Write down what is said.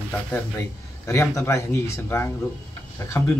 Kumta ter hynrei ka riam tynrai ha ngi ki shynrang ruh ka kham duna.